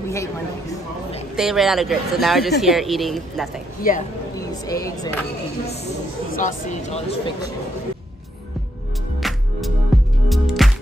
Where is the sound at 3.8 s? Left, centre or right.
Left.